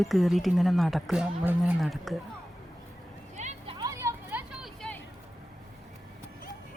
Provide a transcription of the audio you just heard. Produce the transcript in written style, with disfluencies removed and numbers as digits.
കയറിയിട്ട് ഇങ്ങനെ നടക്കുക, നമ്മളിങ്ങനെ നടക്കുക.